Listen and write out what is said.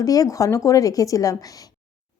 দিয়ে ঘন করে রেখেছিলাম।